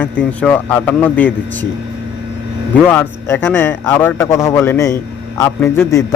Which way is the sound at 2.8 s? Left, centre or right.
Centre.